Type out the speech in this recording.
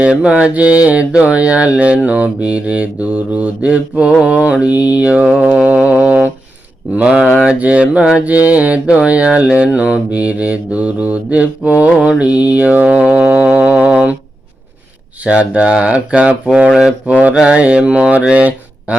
মাঝে দয়াল নবীর দুরুদ পড়িও, মাঝে মাঝে দয়াল নবীর দুরুদ পড়িও। সাদা কাপড় পরায় মরে।